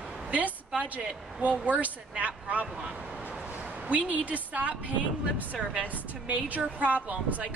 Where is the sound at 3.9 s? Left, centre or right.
Right.